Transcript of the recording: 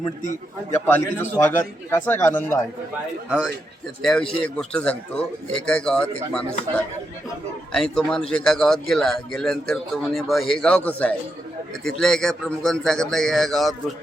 मिळती या पालखीचं स्वागत, कसा एक आनंद आहे? हो, त्याविषयी एक गोष्ट सांगतो. एका गावात एक माणूस होता आणि तो माणूस एका गावात गेला. गेल्यानंतर तो म्हणे, बा, हे गाव कसं आहे? तर तिथल्या एका प्रमुखांनी सांगितलं, या गावात दुष्ट.